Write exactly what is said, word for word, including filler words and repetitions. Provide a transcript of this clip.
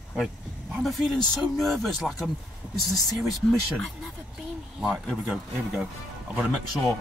Wait, why am I feeling so nervous? Like I'm. This is a serious mission. I've never been here. Right, here we go. Here we go. I've got to make sure.